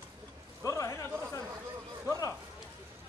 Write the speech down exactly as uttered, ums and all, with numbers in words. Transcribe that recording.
درة هنا، درة ثانية، درة.